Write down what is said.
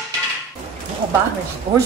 Vou roubar hoje.